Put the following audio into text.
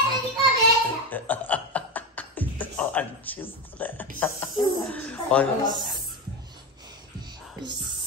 De cabeça. Artista, né? Olha.